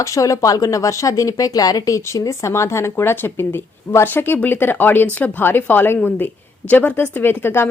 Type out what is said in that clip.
షోలో పాల్గొన్న వర్ష దీనిపై క్లారిటీ ఇచ్చింది, సమాధానం కూడా చెప్పింది. వర్షకి బుల్లితెర ఆడియన్స్ లో భారీ ఫాలోయింగ్ ఉంది. జబర్దస్త్ వేదికగా.